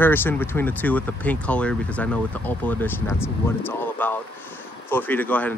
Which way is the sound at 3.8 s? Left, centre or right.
Centre.